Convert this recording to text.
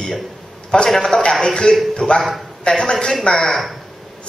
เพราะฉะนั้นมันต้องแอบไม่ขึ้นถูกป่ะแต่ถ้ามันขึ้นมา